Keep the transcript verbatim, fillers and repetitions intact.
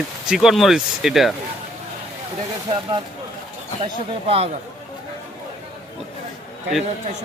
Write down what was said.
চিকন মরিচ এটা। এটা গেছে আপনার চারশো থেকে পাঁচ হাজার, চার হাজার চারশো।